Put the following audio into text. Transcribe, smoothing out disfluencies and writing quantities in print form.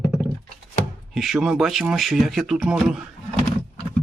І що ми бачимо, що як я тут можу.